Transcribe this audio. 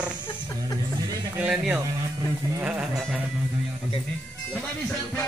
Milenial. Oke, jangan lupa.